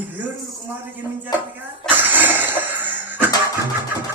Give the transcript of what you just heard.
ఏడుగురు కుమారులు జన్మించారుగా.